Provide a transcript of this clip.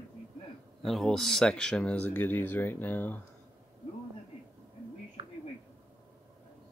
That whole section is a goodies right now.